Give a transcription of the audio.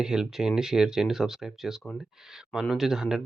Help చేయండి, share చేయండి, subscribe చేసుకోండి. మన నుంచి 100.